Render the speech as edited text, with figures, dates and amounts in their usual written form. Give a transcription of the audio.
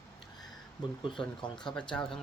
บุญกุศลของข้าพเจ้าทั้ง